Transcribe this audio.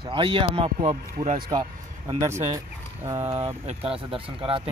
आइए हम आपको अब पूरा इसका अंदर से एक तरह से दर्शन कराते हैं।